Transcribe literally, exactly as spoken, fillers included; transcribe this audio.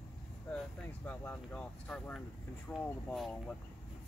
Uh, things about Loudoun golf. You start learning to control the ball and what.